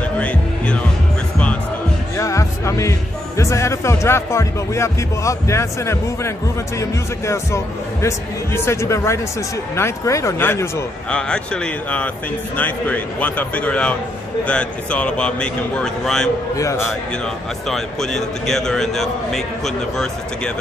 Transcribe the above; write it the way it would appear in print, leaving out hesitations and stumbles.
A great, response to it. Yeah, I mean, this is an NFL draft party, but we have people up dancing and moving and grooving to your music there. So this, you said you've been writing since ninth grade or 9 years old? Actually, since ninth grade. Once I figured out that it's all about making words rhyme, Yes. I started putting it together and just putting the verses together.